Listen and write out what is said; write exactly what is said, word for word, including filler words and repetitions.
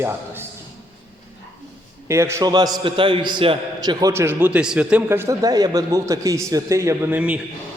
Святості. І якщо вас спитаюся, чи хочеш бути святим, кажете, де я би був такий святий, я би не міг.